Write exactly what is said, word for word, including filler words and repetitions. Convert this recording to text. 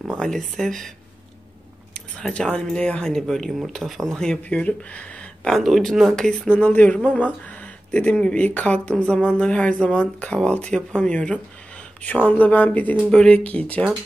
Maalesef. Sadece Almila'ya hani böyle yumurta falan yapıyorum. Ben de ucundan kıyısından alıyorum ama dediğim gibi ilk kalktığım zamanlar her zaman kahvaltı yapamıyorum. Şu anda ben bir dilim börek yiyeceğim.